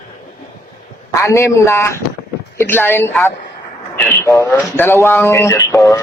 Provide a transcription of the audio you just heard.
Anim na headline at Yes, sir. dalawang Yes, sir.